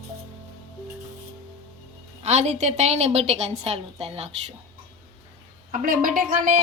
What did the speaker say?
આ રીતે ત્રણે બટેકાની છાલ ઉતારી નાખશું. આપણે બટેકાને.